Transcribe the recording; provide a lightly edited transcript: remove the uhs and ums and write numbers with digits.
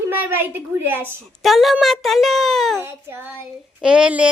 মার বাড়িতে ঘুরে আসি। চলো মা, চলো। হ্যাঁ, চল। এলে।